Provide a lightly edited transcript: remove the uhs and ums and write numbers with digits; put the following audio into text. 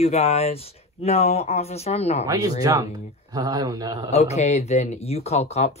You guys. No, officer, I'm not Why you just jump? I don't know. Okay, then you call cop.